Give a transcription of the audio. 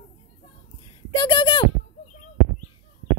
Go, go, go!